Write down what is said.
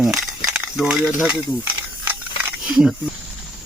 Dua dia ada satu tu.